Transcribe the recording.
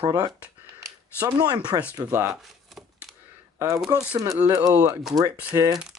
Product. So I'm not impressed with that. We've got some little grips here.